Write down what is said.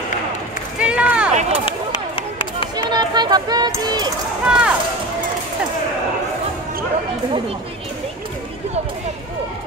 찔러! 시윤아, 팔 다 펴야지. 펴!